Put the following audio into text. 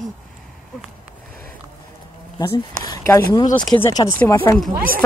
Nothing? Guys, remember those kids that tried to steal my friend's